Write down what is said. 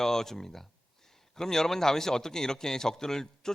줍니다. 그럼 여러분, 다윗이 어떻게 이렇게 적들을